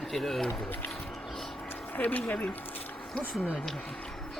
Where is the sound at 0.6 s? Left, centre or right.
Left.